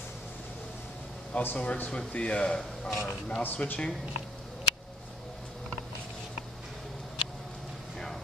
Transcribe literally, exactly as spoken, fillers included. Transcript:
Also works with the uh, our mouse switching. You know,